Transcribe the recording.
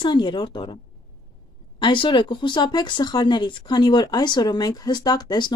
20-րդ օրը։ Այս օրը կխուսափեք սխալներից, քանի որ այս օրը մենք հստակ տեսնում